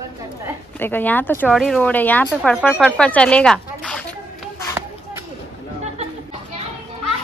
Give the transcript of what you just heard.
देखो यहाँ तो चौड़ी रोड है, यहाँ पे फड़फड़ फड़फड़ चलेगा।